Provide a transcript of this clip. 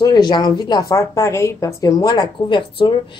Et j'ai envie de la faire pareil parce que moi, la couverture,